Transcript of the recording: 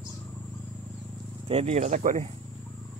Steady, tak takut dia.